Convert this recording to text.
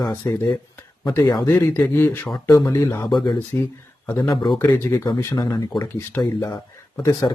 ಆಸೆ ಇದೆ. ಮತ್ತು ಯಾವುದೇ ರೀತಿಯಾಗಿ ಶಾರ್ಟ್ ಟರ್ಮಲ್ಲಿ ಲಾಭ ಗಳಿಸಿ ಅದನ್ನು ಬ್ರೋಕರೇಜಿಗೆ ಕಮಿಷನ್ ಆಗಿ ನನಗೆ ಕೊಡೋಕ್ಕೆ ಇಷ್ಟ ಇಲ್ಲ. ಮತ್ತು.